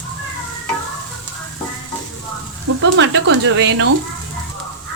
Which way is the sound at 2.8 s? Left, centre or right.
Right.